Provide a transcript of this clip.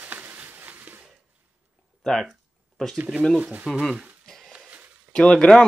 Так, почти 3 минуты. Угу. Килограмм.